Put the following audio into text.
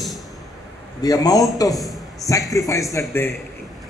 The amount of sacrifice that they